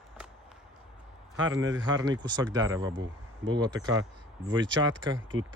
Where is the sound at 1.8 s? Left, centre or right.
Centre.